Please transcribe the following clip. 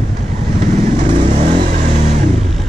(no speech)